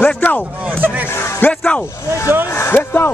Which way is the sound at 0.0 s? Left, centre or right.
Left.